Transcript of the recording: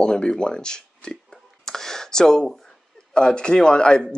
Only be 1 inch deep. So to continue on, I've